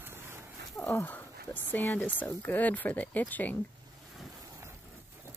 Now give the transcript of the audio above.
Oh, the sand is so good for the itching.